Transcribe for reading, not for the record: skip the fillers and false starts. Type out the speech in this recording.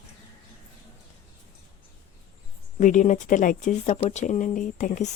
Video నచ్చితే like చేసి support చేయండి. Thank you.